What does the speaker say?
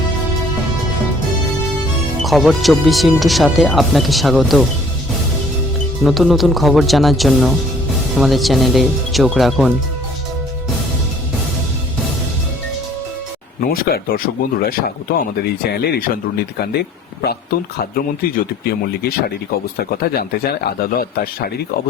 খবর 24 ইন্টুর সাথে আপনাকে স্বাগত। নতুন নতুন খবর জানার জন্য আমাদের চ্যানেলে চোখ রাখুন। নমস্কার দর্শক বন্ধুরা, স্বাগত আমাদের এই চ্যানেলে। রেশন দুর্নীতিকাণ্ডে প্রাক্তন খাদ্যমন্ত্রী জ্যোতিপ্রিয় মল্লিকের শারীরিক অবস্থার কথা জানতে চায় আদালত। তার শারীরিক অবস্থা।